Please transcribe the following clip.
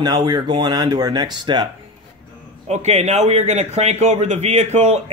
Now we are going on to our next step. Okay, now we are going to crank over the vehicle.